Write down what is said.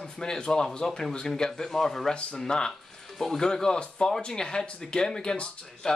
Minute as well. I was hoping he was going to get a bit more of a rest than that. But we're going to go forging ahead to the game against